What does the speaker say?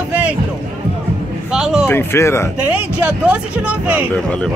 Novembro. Falou. Tem feira? Tem, dia 12 de novembro. Valeu, valeu.